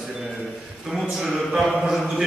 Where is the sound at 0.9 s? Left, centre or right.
Centre.